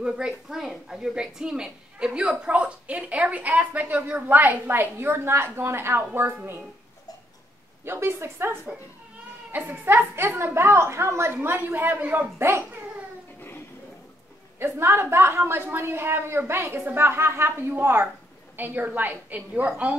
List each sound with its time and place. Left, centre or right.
0.0 s a woman's voice: centre; by 6.3 s right
7.8 s a woman's voice: right
11.4 s a woman's voice: right
14.6 s a woman's voice: right